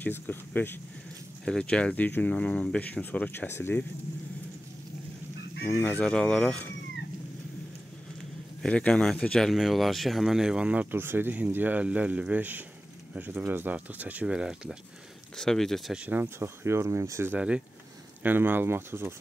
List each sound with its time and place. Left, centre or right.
0.0 s speech: left
1.4 s speech: centre; by 2.3 s left
2.3 s speech: centre; by 3.8 s left
5.9 s speech: centre
8.6 s speech: centre
9.6 s speech: centre
10.9 s speech: right
14.2 s speech: centre
15.3 s speech: centre
16.3 s speech: right
18.2 s speech: right